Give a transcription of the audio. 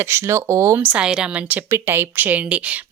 సెక్షన్లో ఓం సాయిరామ్ అని చెప్పి టైప్ చేయండి.